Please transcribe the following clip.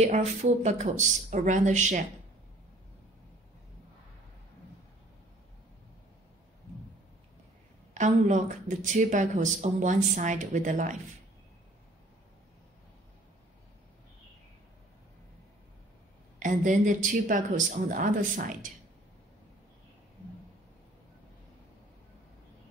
There are four buckles around the shape. Unlock the two buckles on one side with the knife. And then the two buckles on the other side.